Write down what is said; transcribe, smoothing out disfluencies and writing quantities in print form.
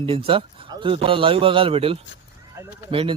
मेंढींचा, तो तुम्हाला लाईव्ह बघायला भेटेल मेंढी.